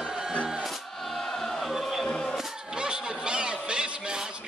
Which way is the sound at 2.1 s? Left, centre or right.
Left.